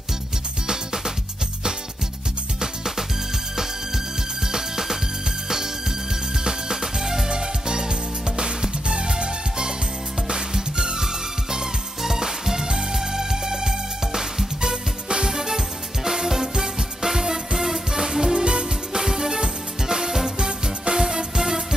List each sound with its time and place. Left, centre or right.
0.7 s music: right
2.6 s music: centre
4.4 s music: centre
15.3 s music: centre
18.4 s music: right
18.9 s music: centre